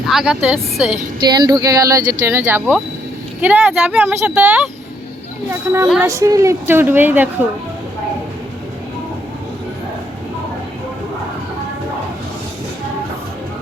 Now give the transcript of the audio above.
আগাতে এসছে, ট্রেন ঢুকে গেল, যে ট্রেনে যাব। কিরে যাবি আমার সাথে? এখন আমরা সিঁড়ি লিফটে উঠবে, এই দেখো।